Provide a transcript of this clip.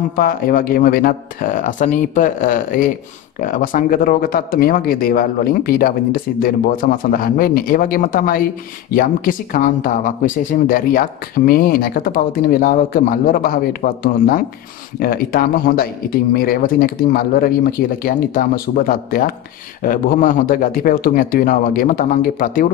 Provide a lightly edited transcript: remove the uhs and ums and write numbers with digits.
ඒ වගේම වෙනත් අසනීප ඒ වසංගත රෝග තත්ත්ව මේ වගේ දේවල් වලින් පීඩා විඳින්න සිද්ධ වෙන බව තමයි සඳහන් වෙන්නේ. ඒ වගේම තමයි යම්කිසි කාන්තාවක් විශේෂයෙන්ම දැරියක් මේ නැකත පවතින වෙලාවක මල්වර භාවයට පත් වුණොත් නම් ඊටාම හොඳයි. ඉතින් මේ රේවති නැකතින් මල්වර වීම කියලා කියන්නේ ඊටාම සුබ තත්ත්වයක්. බොහොම හොඳ ගති පැවතුම් ඇති වෙනවා වගේම තමන්ගේ ප්‍රතිවෘ